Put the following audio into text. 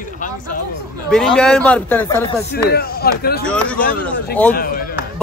Hangisi abi? Benim yeğenim var bir tane sarı saçlı. Arkadaş gördük onu biraz. O.